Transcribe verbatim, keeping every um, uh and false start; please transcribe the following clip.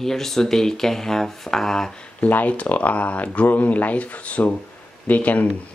Here so they can have a light, uh, growing light, so they can.